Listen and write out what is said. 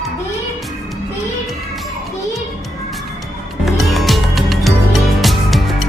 Deep, deep, deep, deep, deep.